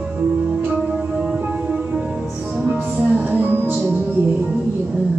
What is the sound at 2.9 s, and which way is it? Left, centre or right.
Music, right.